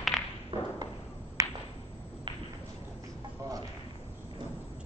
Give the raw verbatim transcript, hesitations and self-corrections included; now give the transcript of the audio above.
Five.